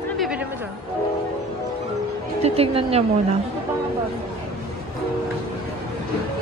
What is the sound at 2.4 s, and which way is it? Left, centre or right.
Speech, right.